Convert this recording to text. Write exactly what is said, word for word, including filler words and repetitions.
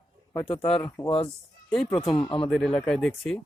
হয়তো তার ওয়াজ এই প্রথম আমাদের এলাকায় দেখছি।